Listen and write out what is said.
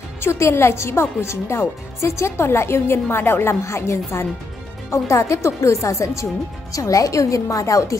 Chu Tiên là chí bảo của chính đạo, giết chết toàn là yêu nhân ma đạo làm hại nhân gian. Ông ta tiếp tục đưa ra dẫn chứng, chẳng lẽ yêu nhân ma đạo thì